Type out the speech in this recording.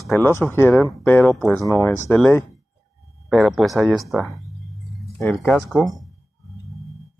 Te lo sugieren, pero pues no es de ley. Pero pues ahí está el casco.